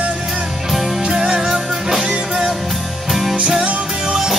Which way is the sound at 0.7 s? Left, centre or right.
Centre.